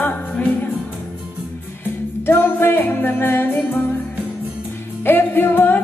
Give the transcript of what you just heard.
Not real. Don't blame them anymore. If you would.